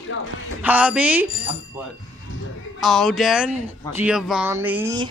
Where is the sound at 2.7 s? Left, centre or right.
Centre.